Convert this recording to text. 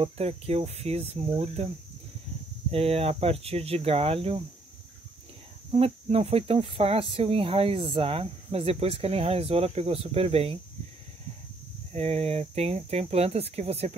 Outra que eu fiz muda a partir de galho. Não foi tão fácil enraizar, mas depois que ela enraizou, ela pegou super bem. Tem plantas que você